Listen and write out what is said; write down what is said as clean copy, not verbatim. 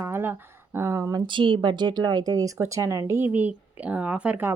చాలా మంచి బడ్జెట్లో అయితే తీసుకొచ్చానండి. ఇవి ఆఫర్.